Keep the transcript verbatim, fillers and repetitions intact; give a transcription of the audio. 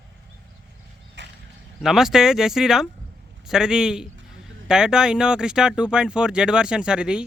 నమస్తే, జై శ్రీరామ్ సార్. ఇది Toyota Innova Crysta two point four Z version sir ఇది.